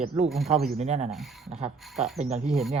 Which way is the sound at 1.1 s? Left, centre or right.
Centre.